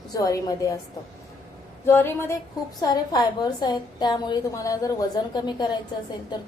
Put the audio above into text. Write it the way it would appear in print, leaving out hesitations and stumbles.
ज्वारीमध्ये असतं. ज्वारीमध्ये खूप सारे फायबर्स आहेत, त्यामुळे तुम्हाला जर वजन कमी करायचं असेल तर.